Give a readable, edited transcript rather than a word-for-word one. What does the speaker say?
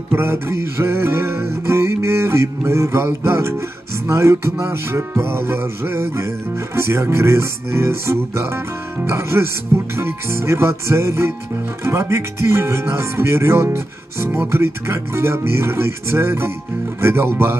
Продвижения не имели мы во льдах, знают наше положение все окрестные суда. Даже спутник с неба целит, в объективы нас берет, смотрит, как для мирных целей мы долба.